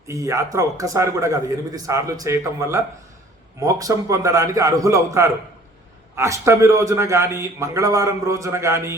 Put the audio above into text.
ఈ యాత్ర ఒక్కసారి కూడా కాదు, 8 సార్లు చేయటం వల్ల మోక్షం పొందడానికి అర్హులవుతారు. అష్టమి రోజున కానీ, మంగళవారం రోజున కానీ,